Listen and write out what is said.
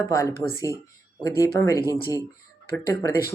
పాలు పోసి ఒక దీపం వెలిగించి పుట్టకు ప్రదక్షిణ.